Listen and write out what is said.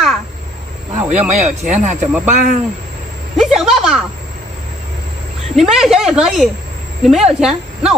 那我又没有钱了，怎么办？你想办法。你没有钱也可以，你没有钱，那。